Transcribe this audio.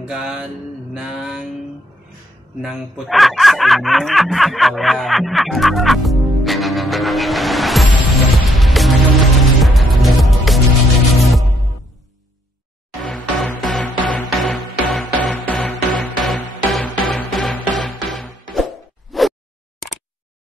Ng putok sa inyong katawan.